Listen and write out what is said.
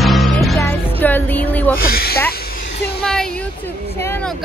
Hey guys, it's girl Lily. Welcome back to my YouTube channel.